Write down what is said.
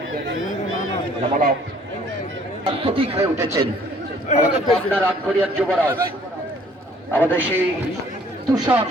প্রতীক হয়ে উঠেছেন আমাদের পাবনার আটঘরিয়ার যুবরাজ, আমাদের সেই তুষার।